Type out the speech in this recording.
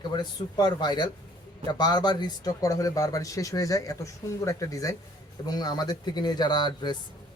একেবারে super viral. এটা বারবার রিস্টক করা হলে বারবার শেষ হয়ে যায়, এত সুন্দর একটা ডিজাইন। এবং আমাদের থেকে নিয়ে যারা ড্রেস